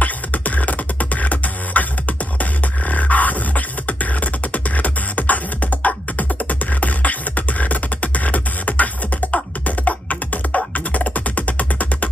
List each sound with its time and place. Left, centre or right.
0.0 s beatboxing: left
2.9 s music: left